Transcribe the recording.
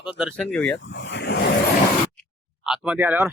आता दर्शन घेऊयात. आतमध्ये आल्यावर.